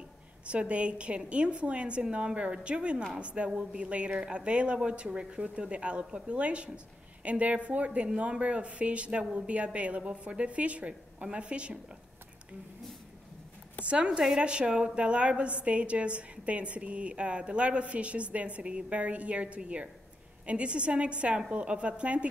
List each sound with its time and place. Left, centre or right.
0.5 s a woman's voice: right
13.8 s a woman's voice: right